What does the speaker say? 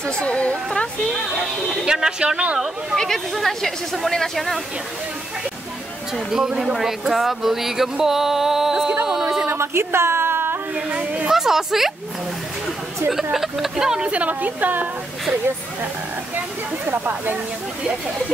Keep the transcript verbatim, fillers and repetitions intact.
Susu ultra sih. Yang nasional loh. Eh, kayak susu nasi, susu murni nasional. Iya. Jadi ini mereka beli gembok. Terus kita mau nulisin nama kita. Kok so sweet? Kita mau nulisin nama kita. Serius. Terus kenapa nyanyi yang gitu ya?